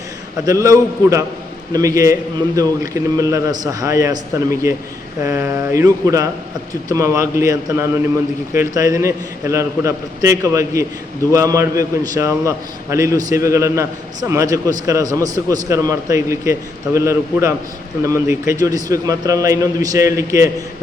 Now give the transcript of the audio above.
ಅದೆಲ್ಲವೂ ಕೂಡ ನಮಗೆ ಮುಂದೆ ಹೋಗಲಿಕ್ಕೆ ನಿಮ್ಮೆಲ್ಲರ ಸಹಾಯ ಹಸ್ತ ನಮಗೆ ಇನ್ನೂ ಕೂಡ ಅತ್ಯುತ್ತಮವಾಗಲಿ ಅಂತ ನಾನು ನಿಮ್ಮೊಂದಿಗೆ ಕೇಳ್ತಾ ಇದ್ದೇನೆ. ಎಲ್ಲರೂ ಕೂಡ ಪ್ರತ್ಯೇಕವಾಗಿ ದುವಾ ಮಾಡಬೇಕು ಇನ್ಶಾ ಅಲ್ಲಾ. ಅಳಿಲು ಸೇವೆಗಳನ್ನು ಸಮಾಜಕ್ಕೋಸ್ಕರ, ಸಮಸ್ತಕ್ಕೋಸ್ಕರ ಮಾಡ್ತಾ ಇರಲಿಕ್ಕೆ ತಾವೆಲ್ಲರೂ ಕೂಡ ನಮ್ಮೊಂದಿಗೆ ಕೈ ಜೋಡಿಸಬೇಕು. ಮಾತ್ರ ಅಲ್ಲ, ಇನ್ನೊಂದು ವಿಷಯ ಹೇಳಲಿಕ್ಕೆ.